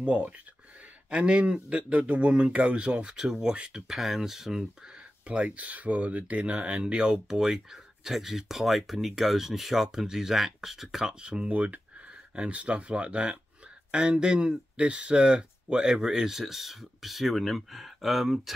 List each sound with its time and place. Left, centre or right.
1.1 s speech: right; by 4.6 s centre
5.2 s speech: right; by 18.5 s centre